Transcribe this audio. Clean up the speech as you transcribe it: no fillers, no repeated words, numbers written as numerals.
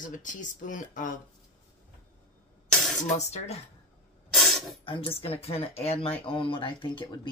Of a teaspoon of mustard. I'm just going to kind of add my own, what I think it would be.